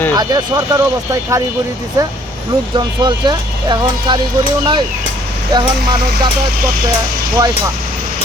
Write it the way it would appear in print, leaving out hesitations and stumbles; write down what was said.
আগে সরকার অবস্থায় কারিগরি দিছে, লোকজন চলছে, এখন কারিগরিও নাই, এখন মানুষ যাতায়াত করতে ভয় পায়।